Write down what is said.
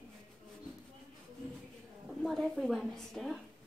Got mud everywhere, mister.